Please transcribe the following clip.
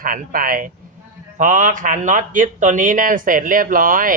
ขันไป พอขันน็อตยึดตัวนี้แน่นเสร็จเรียบร้อย